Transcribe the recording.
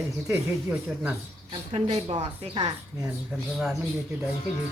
คือที่อยู่จุดนั้น คันเพิ่นได้บอกสิค่ะ แม่นคันเพิ่นว่ามันอยู่จุดใดคืออยู่